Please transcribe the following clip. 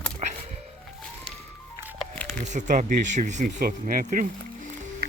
Висота більше 800 метрів.